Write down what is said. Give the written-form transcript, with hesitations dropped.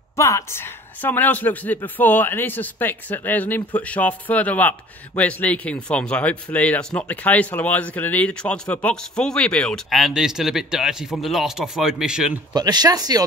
But someone else looked at it before and he suspects that there's an input shaft further up where it's leaking from. So hopefully that's not the case, otherwise it's going to need a transfer box full rebuild. And it's still a bit dirty from the last off-road mission. But the chassis on